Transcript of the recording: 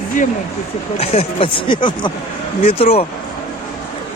Подземном пешеходном Подземном метро.